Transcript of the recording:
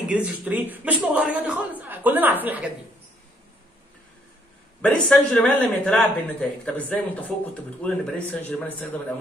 إنجليزي يشتريه، مش موضوع رياضي خالص، كلنا عارفين الحاجات دي. باريس سان جيرمان لم يتلاعب بالنتائج، طب إزاي وانت فوق كنت بتقول ان باريس سان جيرمان استخدم الأموال؟